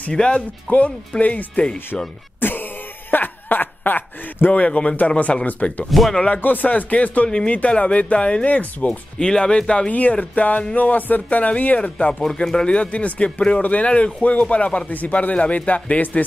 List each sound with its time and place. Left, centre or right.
0.1 s a man's voice: left
0.7 s speech: left
2.4 s a sound: left
4.5 s speech: left
5.5 s speech: left
5.9 s speech: centre
6.4 s speech: left
6.7 s speech: left
7.2 s a man's voice: left
7.5 s speech: left
9.2 s a man's voice: left
10.1 s speech: left
12.1 s speech: centre
12.6 s a man's voice: left